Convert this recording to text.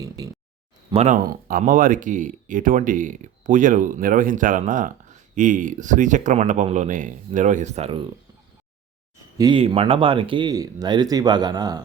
మనం అమ్మవారికి ఎటువంటి పూజలు నిర్వహించాలన్నా ఈ శ్రీచక్ర మండపంలోనే నిర్వహిస్తారు. ఈ మండపానికి నైరుతి భాగాన.